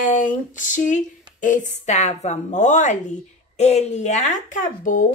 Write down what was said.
Estava mole, ele acabou.